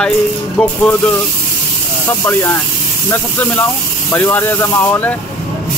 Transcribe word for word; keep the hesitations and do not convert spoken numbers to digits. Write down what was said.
भाई वो खुद सब बढ़िया हैं। मैं सबसे मिला हूँ, परिवार जैसा माहौल है।